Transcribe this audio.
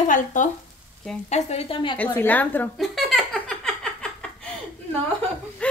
Me faltó. ¿Qué? Hasta ahorita me acordé. El cilantro. No.